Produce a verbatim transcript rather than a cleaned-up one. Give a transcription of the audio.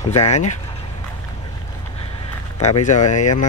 Giá nhé. Và bây giờ em.